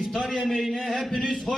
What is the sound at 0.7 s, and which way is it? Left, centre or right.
Speech, left.